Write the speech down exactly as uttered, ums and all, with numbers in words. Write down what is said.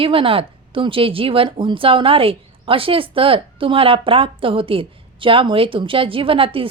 जीवनात तुमचे जीवन उंचावणारे असे स्तर तुम्हाला प्राप्त होतील, ज्यामुळे तुमच्या जीवनातील.